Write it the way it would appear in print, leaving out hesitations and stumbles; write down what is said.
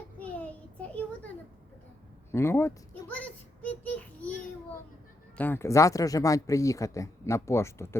Закриється, і вода не попаде. Ну от. І буде спіти хлібом. Так, завтра вже мають приїхати на пошту.